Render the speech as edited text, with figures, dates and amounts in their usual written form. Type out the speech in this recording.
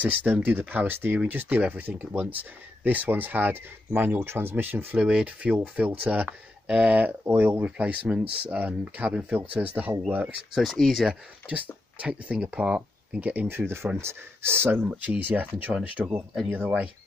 System, do the power steering, just do everything at once. This one's had manual transmission fluid, fuel filter, air, oil replacements, cabin filters, the whole works. So it's easier, just take the thing apart and get in through the front. So much easier than trying to struggle any other way.